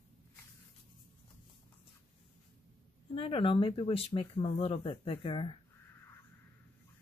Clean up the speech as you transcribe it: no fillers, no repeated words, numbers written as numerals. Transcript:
And I don't know, maybe we should make them a little bit bigger.